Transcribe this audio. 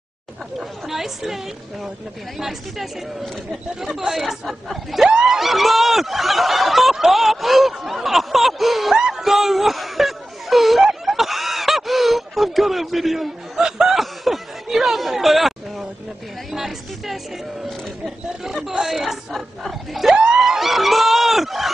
Nicely. Nicely does it. Good boys. No! No way! I've got a video. You haven't? Nicely does it. Good boys. No!